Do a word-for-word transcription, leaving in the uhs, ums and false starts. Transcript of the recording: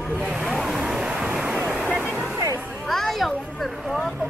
Ayo,